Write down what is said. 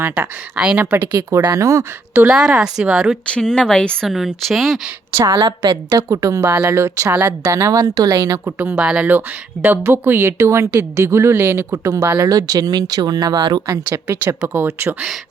అయినప్పటికీ కూడాను తులారాశి వారు చిన్న వయసు నుంచే చాలా పెద్ద కుటుంబాలలో, చాలా ధనవంతులైన కుటుంబాలలో, డబ్బుకు ఎటువంటి దిగులు లేని కుటుంబాలలో జన్మించి ఉన్నవారు అని చెప్పి చెప్పుకోవచ్చు.